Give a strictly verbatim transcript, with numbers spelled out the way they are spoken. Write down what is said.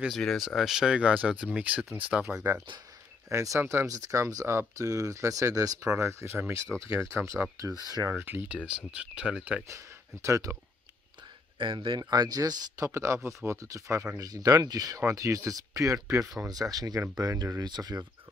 Previous videos, I show you guys how to mix it and stuff like that. And sometimes it comes up to, let's say this product, if I mix it all together, it comes up to three hundred liters in totality, in total. And then I just top it up with water to five hundred. You don't just want to use this pure, pure form. It's actually gonna burn the roots of your